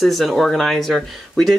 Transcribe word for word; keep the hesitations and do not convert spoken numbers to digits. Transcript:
This is an organizer. We did.